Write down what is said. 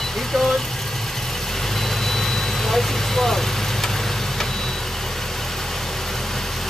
Keep going. Nice and slow.